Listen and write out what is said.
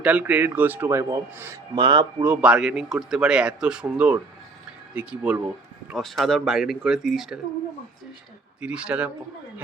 Total credit goes to my mom. মা পুরো bargaining করতে পারে এত সুন্দর যে কি বলবো, অসাধারণ বার্গেনিং করে। 30 টাকা, 30 টাকা।